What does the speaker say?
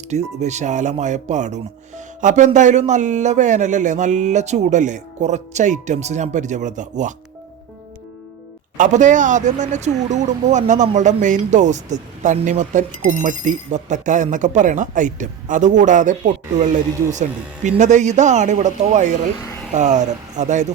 വിശാലമായ പാടമാണ്. അപ്പോൾ എന്തായാലും നല്ല വേനലല്ലേ, നല്ല ചൂടല്ലേ, കുറച്ച് ഐറ്റംസ് ഞാൻ പരിചയപ്പെടുത്താം വാ. അപ്പോൾ ദേ ആദ്യം തന്നെ ചൂട് കൂടുമ്പോൾ വന്ന നമ്മളുടെ മെയിൻ ദോസ്ത് തണ്ണിമത്തൻ, കുമ്മട്ടി, ബത്തക്ക എന്നൊക്കെ പറയണ ഐറ്റം. അതുകൂടാതെ പൊട്ടുവെള്ളരി ജ്യൂസ് ഉണ്ട്. പിന്നെ ദേ ഇതാണ് ഇവിടുത്തെ വൈറൽ താരം, അതായത്